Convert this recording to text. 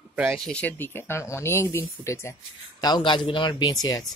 প্রায় শেষের দিকে, কারণ অনেক দিন ফুটেছে, তাও গাছগুলো আমার বেঁচে আছে।